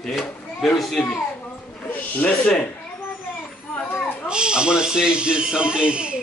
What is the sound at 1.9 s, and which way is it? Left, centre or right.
Snake, left.